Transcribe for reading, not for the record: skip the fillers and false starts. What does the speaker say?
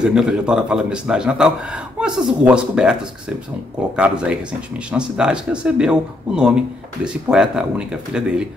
A minha trajetória fala minha cidade natal, com essas ruas cobertas que sempre são colocadas aí recentemente na cidade, que recebeu o nome desse poeta, a única filha dele,